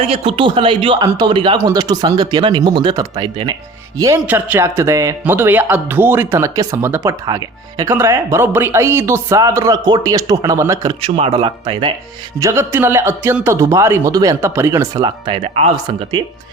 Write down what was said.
ಯಾರಿಗೆ ಕುತೂಹಲ ಇದೆಯೋ ಅಂಥವರಿಗಾಗಿ ಒಂದಷ್ಟು ಸಂಗತಿಯನ್ನು ನಿಮ್ಮ ಮುಂದೆ ತರ್ತಾ ಇದ್ದೇನೆ. ಏನ್ ಚರ್ಚೆ ಆಗ್ತಿದೆ ಮದುವೆಯ ಅದ್ಧೂರಿತನಕ್ಕೆ ಸಂಬಂಧಪಟ್ಟ ಹಾಗೆ? ಯಾಕಂದ್ರೆ ಬರೋಬ್ಬರಿ 5,000 ಕೋಟಿಯಷ್ಟು ಹಣವನ್ನು ಖರ್ಚು ಮಾಡಲಾಗ್ತಾ ಇದೆ. ಜಗತ್ತಿನಲ್ಲೇ ಅತ್ಯಂತ ದುಬಾರಿ ಮದುವೆ ಅಂತ ಪರಿಗಣಿಸಲಾಗ್ತಾ ಇದೆ ಆ ಸಂಗತಿ.